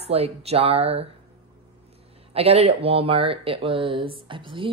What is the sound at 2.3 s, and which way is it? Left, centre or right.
Speech, centre.